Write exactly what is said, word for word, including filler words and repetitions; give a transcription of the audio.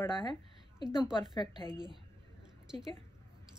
बड़ा है, एकदम परफेक्ट है ये, ठीक है।